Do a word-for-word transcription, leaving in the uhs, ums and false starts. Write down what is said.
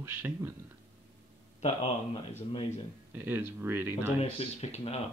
Shaman. That art on that is amazing. It is really nice. I don't know if it's picking that up.